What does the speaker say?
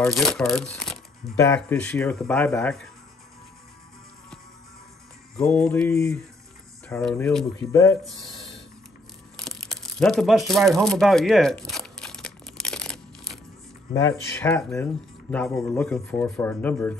Gift cards back this year with the buyback. Goldie, Tyler O'Neill, Mookie Betts. Nothing much to write home about yet. Matt Chapman, not what we're looking for for our numbered.